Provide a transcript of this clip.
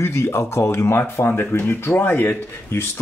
The alcohol, you might find that when you dry it, you still